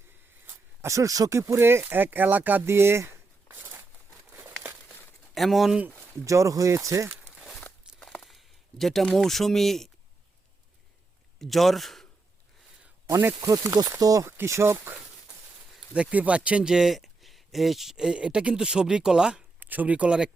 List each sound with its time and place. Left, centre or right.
0.9 s speech: right
3.5 s a sound: right
4.3 s crumpling: right
5.3 s speech: centre
6.2 s speech: right
7.3 s walk: centre
8.0 s a sound: centre
9.1 s speech: centre
11.3 s speech: centre
13.4 s speech: right
14.3 s speech: right
16.0 s speech: centre
19.5 s speech: right